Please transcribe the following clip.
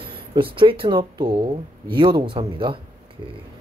그리고 straighten up도 이어 동사입니다. 오케이.